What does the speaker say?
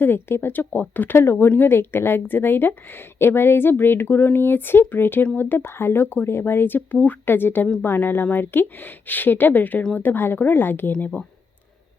দেখতেই পাচ্ছ কতটা লোভনীয় দেখতে লাগছে, তাই না? এবার এই যে ব্রেডগুলো নিয়েছি, ব্রেডের মধ্যে ভালো করে এবার এই যে পুরটা যেটা আমি বানালাম আর কি, সেটা ব্রেডের মধ্যে ভালো করে লাগিয়ে নেব।